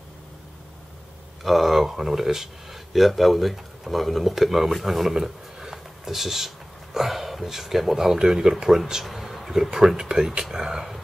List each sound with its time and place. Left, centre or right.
1.4 s speech: centre; by 8.6 s right
9.0 s a sound: centre
9.9 s speech: right